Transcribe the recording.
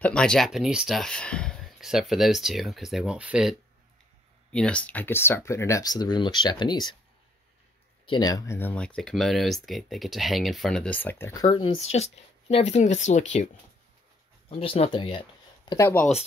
Put my Japanese stuff, except for those two, because they won't fit. You know, I could start putting it up so the room looks Japanese. You know, and then like the kimonos, they get to hang in front of this, like their curtains, just, and everything gets to look cute. I'm just not there yet. But that wall is